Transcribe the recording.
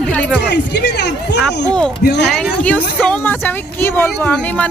আপু, thank you so much. আমি কি বলবো, আমি মানে।